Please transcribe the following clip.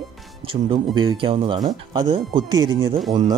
ചുണ്ടും ഉപയോഗിക്കാവുന്നതാണ്. അത് കൊത്തിയരിഞ്ഞത് ഒന്ന്.